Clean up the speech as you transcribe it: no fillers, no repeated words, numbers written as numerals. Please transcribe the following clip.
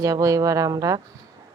যাব এবার আমরা।